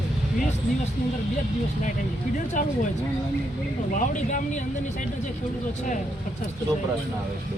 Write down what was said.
20 દિવસની અંદર 2 જ દિવસ લાઇટ આવી. ફીડર ચાલુ હોય છે, તો વાવડી ગામની અંદરની સાઈડના જે ખેડૂતો છે 50 શું પ્રશ્ન આવે છે?